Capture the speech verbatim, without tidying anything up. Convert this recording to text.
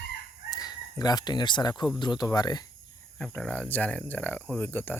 গ্রাফটিংয়ের চারা খুব দ্রুত বাড়ে, আপনারা জানেন যারা অভিজ্ঞতা।